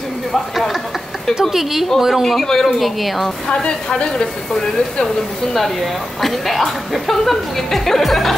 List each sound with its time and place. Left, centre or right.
0.3 s a woman's voice: centre
2.2 s speech: centre
4.1 s speech: centre
5.0 s speech: centre